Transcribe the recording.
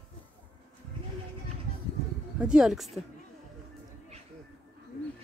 А где Алекс-то?